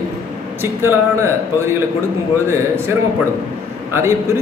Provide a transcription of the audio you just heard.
சிக்கலான பகுதிகளை கொடுக்கும்பொழுது சிரமப்படும். அதை.